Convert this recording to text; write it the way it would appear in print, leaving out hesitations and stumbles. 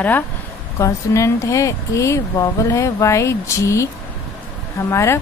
Consonant है, ए vowel है, Y जी हमारा।